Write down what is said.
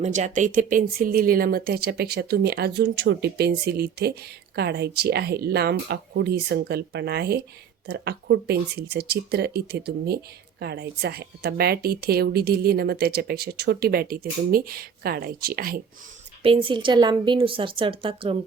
म्हणजे आता इथे पेन्सिल दिली ना, मग त्याच्यापेक्षा तुम्ही अजून छोटी पेन्सिल इथे काढायची आहे. लांब आखूड ही संकल्पना आहे, तर आखूड पेन्सिलचं चित्र इथे तुम्ही काढायचं आहे. आता बॅट इथे एवढी दिली ना, मग त्याच्यापेक्षा छोटी बॅट इथे तुम्ही काढायची आहे. पेन्सिलच्या लांबीनुसार चढता क्रम.